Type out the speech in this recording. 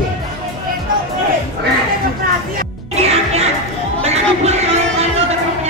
Oke.